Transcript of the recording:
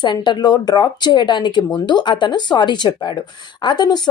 సెంటర్లో డ్రాప్ చేయడానికి ముందు అతను సారీ చెప్పాడు. అతను.